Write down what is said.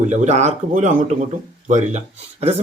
ഒരു ആർക്ക് പോലും അങ്ങോട്ടും ഇങ്ങോട്ടും വരില്ല. അതേസമയം.